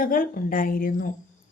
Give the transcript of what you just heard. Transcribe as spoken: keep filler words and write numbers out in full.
ഉണ്ടായിരുന്നു.